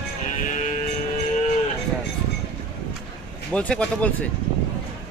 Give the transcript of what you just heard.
আচ্ছা, আচ্ছা। বলছে কত বলছে?